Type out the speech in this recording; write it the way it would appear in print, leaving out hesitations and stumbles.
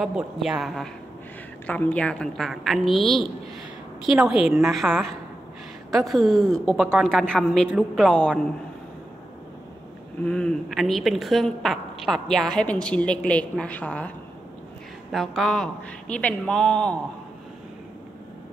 บดยา ตำยาต่างๆ อันนี้ ที่เราเห็นนะคะ ก็คืออุปกรณ์การทำเม็ดลูกกลอน อันนี้เป็นเครื่องตัดยาให้เป็นชิ้นเล็กๆนะคะ แล้วก็นี่เป็นหม้อ